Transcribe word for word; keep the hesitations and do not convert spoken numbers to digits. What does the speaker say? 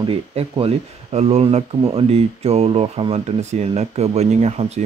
Di école yi. Loolu nag mu indi coow loo xamante ne si nag ba ñi nga xam si.